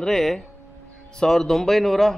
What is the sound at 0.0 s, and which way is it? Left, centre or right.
Speech, centre.